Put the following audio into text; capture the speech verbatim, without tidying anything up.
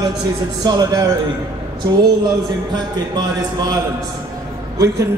And solidarity to all those impacted by this violence. We can.